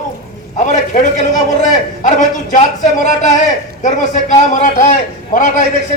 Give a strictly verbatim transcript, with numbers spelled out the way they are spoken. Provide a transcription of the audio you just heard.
हमारे खेड़ों के लोग बोल रहे हैं, अरे भाई, तू जात से मराठा है, कर्म से कहा मराठा है? मराठा इलेक्शन।